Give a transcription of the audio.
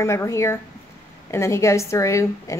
Over here, and then he goes through and